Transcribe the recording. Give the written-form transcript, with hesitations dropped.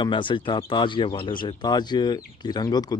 Message था ताज के हवाले से, ताज की रंगत को।